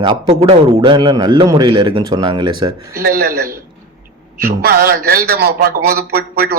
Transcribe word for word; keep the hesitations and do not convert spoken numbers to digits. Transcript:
அப்போ கூட அவர் உடல்நலம் நல்ல முறையில் இருக்குன்னு சொன்னாங்களே சார். இல்ல இல்ல இல்ல இல்ல சும்மா அதெல்லாம் ஜெயலலிதா அம்மாவை பார்க்கும்போது போயிட்டு போயிட்டு.